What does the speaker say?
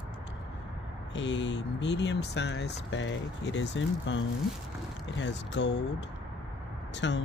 A medium-sized bag. It is in bone. It has gold tone.